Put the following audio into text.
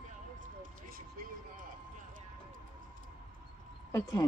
Attention.